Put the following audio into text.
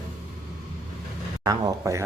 ทางออกไปครับ